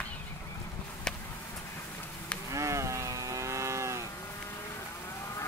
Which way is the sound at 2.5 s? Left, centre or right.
Right.